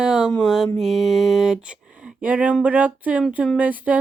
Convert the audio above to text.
Hiç. Yarım bıraktığım tüm besteler.